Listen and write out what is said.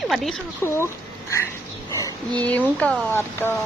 สวัสดีค่ะครู ยิ้มกอดกอ